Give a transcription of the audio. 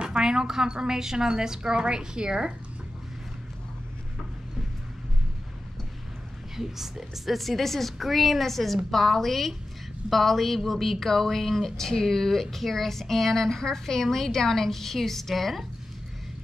Final confirmation on this girl right here. Who's this? Let's see, this is green. This is Bali. Bali will be going to Karis Ann and her family down in Houston.